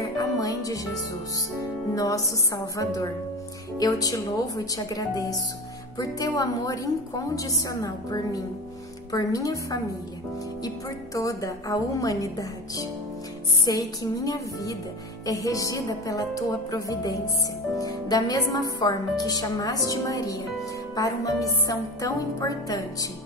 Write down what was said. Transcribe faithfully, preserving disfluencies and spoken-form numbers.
A mãe de Jesus, nosso Salvador. Eu te louvo e te agradeço por teu amor incondicional por mim, por minha família e por toda a humanidade. Sei que minha vida é regida pela tua providência. Da mesma forma que chamaste Maria para uma missão tão importante.